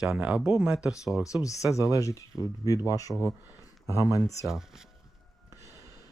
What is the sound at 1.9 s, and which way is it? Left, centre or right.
Speech, left.